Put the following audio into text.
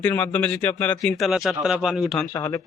এটির মাধ্যমে যদি আপনারা তিনতলা চারতলা পানি উঠান তাহলে।